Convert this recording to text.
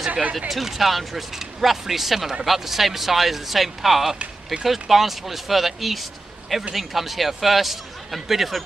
Ago, the two towns were roughly similar, about the same size, the same power. Because Barnstaple is further east, everything comes here first, and Bideford